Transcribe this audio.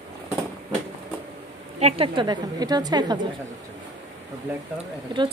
একটা একটা দেখান। এটা হচ্ছে 1000। 1000 টাকা। Black colour. এটা।